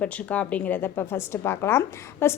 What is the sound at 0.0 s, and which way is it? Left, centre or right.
Speech, left.